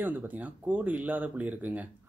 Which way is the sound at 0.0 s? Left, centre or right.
Right.